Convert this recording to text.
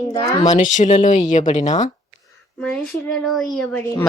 మనుష్యులలో ఇయ్యబడిన మనుషులలో ఇయ్యబడిన.